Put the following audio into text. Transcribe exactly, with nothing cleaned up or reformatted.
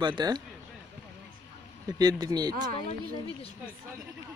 Да? Ведмедь. А, половина, видишь, висит.